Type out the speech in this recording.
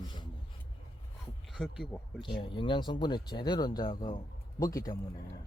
이제 뭐 흙 끼고 그렇지. 예, 영양 성분을 제대로 이제 그 먹기 때문에.